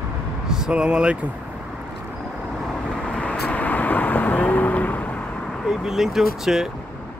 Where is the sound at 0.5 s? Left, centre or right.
Centre.